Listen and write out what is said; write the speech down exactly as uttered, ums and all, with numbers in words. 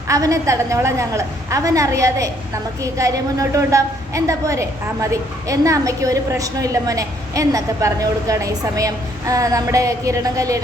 അവനെ തടഞ്ഞോളാം ഞങ്ങൾ. അവനറിയാതെ നമുക്ക് ഈ കാര്യം മുന്നോട്ട് കൊണ്ടുപോകാം. എന്താ പോരെ? ആ മതി. എന്നാ അമ്മയ്ക്ക് ഒരു പ്രശ്നമില്ല മോനെ എന്നൊക്കെ പറഞ്ഞു കൊടുക്കുകയാണ്. ഈ സമയം നമ്മുടെ കിരണും കല്യാണി.